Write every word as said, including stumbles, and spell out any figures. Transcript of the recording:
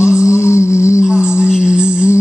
Muslim hostages.